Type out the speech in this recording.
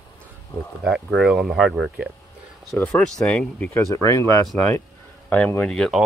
With the back grill and the hardware kit. So the first thing, because it rained last night, I am going to get all